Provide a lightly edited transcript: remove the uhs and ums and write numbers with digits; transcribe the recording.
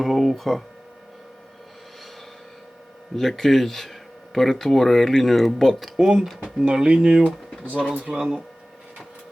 Уха, який перетворює лінію BAT-ON на лінію, зараз гляну.